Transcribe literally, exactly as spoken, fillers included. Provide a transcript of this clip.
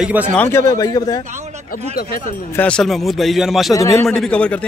भाई के पास नाम क्या है भाई का बताया? अबू का फैसल। फैसल महमूद भाई जो है ना माशाअल्लाह दोमेल मंडी भी कवर करते हैं।